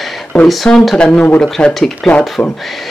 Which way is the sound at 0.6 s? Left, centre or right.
Centre.